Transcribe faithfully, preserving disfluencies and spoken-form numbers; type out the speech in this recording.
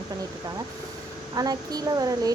பண்ணிகிட்ருக்காங்க. ஆனால் கீழே வர லேடி.